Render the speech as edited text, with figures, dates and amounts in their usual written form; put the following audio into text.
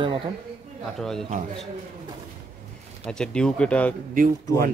মতন। 18,000 চলেছে। আচ্ছা, ডিউক এটা? ডিউক 200।